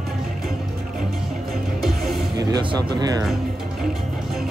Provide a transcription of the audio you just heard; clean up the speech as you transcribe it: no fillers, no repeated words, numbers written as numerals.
Need to hit something here.